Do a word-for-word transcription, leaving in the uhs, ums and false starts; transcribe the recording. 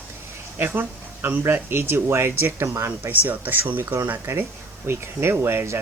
এখন আমরা এই যে ওয়াইয়ের যে একটা মান পাইছি, অর্থাৎ সমীকরণ আকারে, ওইখানে ওয়াইয়ের।